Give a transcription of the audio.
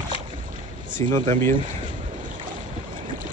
sino también.